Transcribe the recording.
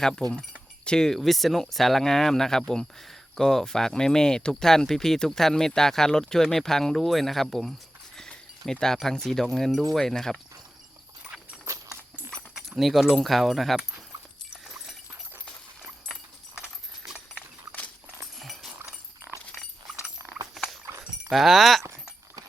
ครับผมชื่อวิษณุสารงามนะครับผม ก็ฝากแม่ๆทุกท่านพี่ๆทุกท่านเมตตาคารถช่วยไม่พังด้วยนะครับผม เมตตาพังสีดอกเงินด้วยนะครับ นี่ก็ลงเขานะครับ ป้า